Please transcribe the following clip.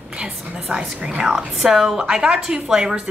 Testing this ice cream out. So I got two flavors.